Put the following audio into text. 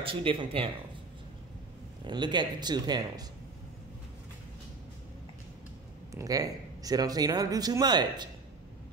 Two different panels. And look at the two panels. Okay? See what I'm saying? You don't have to do too much.